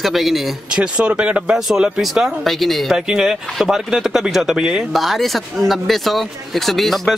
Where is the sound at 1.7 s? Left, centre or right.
Centre.